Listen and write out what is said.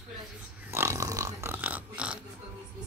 Poradzić.